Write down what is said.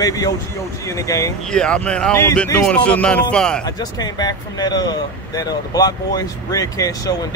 Baby OG OG in the game. Yeah, I mean, I only been doing it since '95. I just came back from that the Block Boys Red Cat show in